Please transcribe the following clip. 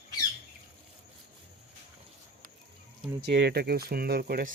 নিচে এটাকেও সুন্দর করে।